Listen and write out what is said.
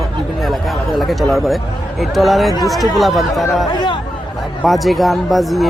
বিভিন্ন এলাকায়, আমাদের এলাকায় ট্রলার বলে। এই ট্রলারের দুষ্ট পোলাপান তারা বাজে গান বাজিয়ে।